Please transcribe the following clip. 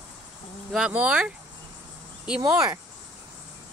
You want more? Eat more.